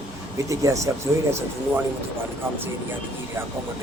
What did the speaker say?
વીતી ગયા છે. આપ જોઈ રહ્યા છો, જૂનવાણીનું જે બાંધકામ છે એની યાદગીરી રાખવા માટે.